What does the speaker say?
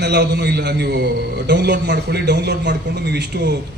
ಎಲ್ಲದನ್ನು ಇಲ್ಲ ನೀವು ಡೌನ್ಲೋಡ್ ಮಾಡ್ಕೊಳ್ಳಿ. ಡೌನ್ಲೋಡ್ ಮಾಡ್ಕೊಂಡು ನೀವು ಇಷ್ಟು.